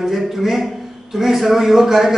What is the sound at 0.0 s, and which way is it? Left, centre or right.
Speech, centre.